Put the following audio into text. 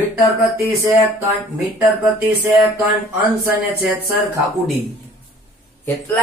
Metre પ્રતિ second, metre પ્રતિ second, અંશ અને છેદ સરખા, ઉડી. એટલા.